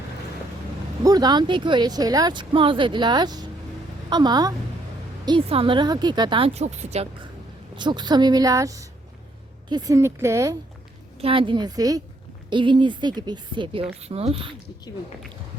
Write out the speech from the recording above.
Buradan pek öyle şeyler çıkmaz dediler. Ama insanları hakikaten çok sıcak, çok samimiler. Kesinlikle kendinizi evinizde gibi hissediyorsunuz. 2000.